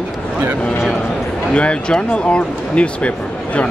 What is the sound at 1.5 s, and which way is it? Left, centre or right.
Speech, left.